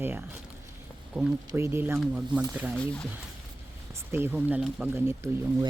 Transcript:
Kaya kung pwede lang, wag mag-drive. Stay home na lang pag ganito yung weather.